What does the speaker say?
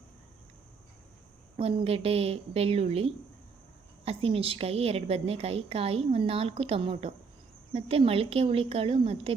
ಒಂದು ಗಡ್ಡೆ ಬೆಳ್ಳುಳ್ಳಿ, ಹಸಿಮೆಣ್ಸಿಕಾಯಿ, 2 ಬದನೆಕಾಯಿ, ಕಾಯಿ, ಒಂದು 4 ಟೊಮೊಟೊ ಮತ್ತು ಮೊಳಕೆ ಹುಳಿಕಾಳು ಮತ್ತು.